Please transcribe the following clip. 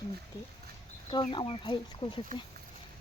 নিতে, কারণ আমার ভাই স্কুল থেকে।